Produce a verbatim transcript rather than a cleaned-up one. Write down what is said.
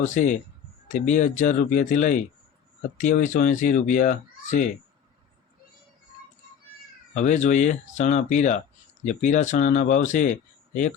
છે તે બે હજાર રૂપિયાથી લઈ સત્યાવીસો એંસી રૂપિયા છે. હવે જોઈએ ચણા પીરા, જે પીરા ચણાના ભાવ છે એક.